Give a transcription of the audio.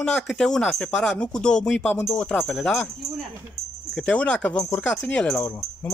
Una câte una, separat, nu cu două mâini pe amândouă trapele, da? Câte una. Câte una, că vă încurcați în ele la urmă. Nu.